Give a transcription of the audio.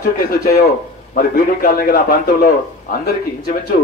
కేసులు వచ్చాయో మరి బీడీ కాలనీ ఆ ప్రాంతంలో అందరికీ ఇంచుమించు.